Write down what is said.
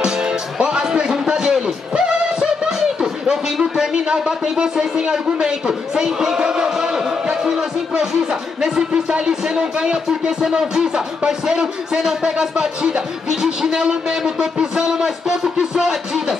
Ó as perguntas dele. Qual é o seu talento? Eu vim no terminal, bater em vocês sem argumento. Cê entendeu, meu mano? Que aqui nós improvisa. Nesse freestyle cê não ganha porque cê não visa. Parceiro, cê não pega as batidas. Vim de chinelo mesmo, tô pisando mais pouco que sou Adidas.